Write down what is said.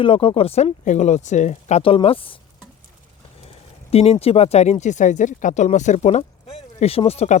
লক্ষ্য করছেন, এগুলো হচ্ছে কাতল মাছ, 3 ইঞ্চি বা 4 ইঞ্চি সাইজের কাতল মাছের পোনা। এই সমস্ত।